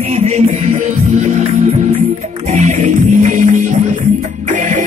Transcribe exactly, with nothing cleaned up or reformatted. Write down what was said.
(no speech)